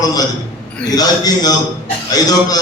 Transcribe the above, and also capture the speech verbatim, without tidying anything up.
కాదు ఇది. ఇది రాజకీయం కాదు. ఐదో క్లాస్.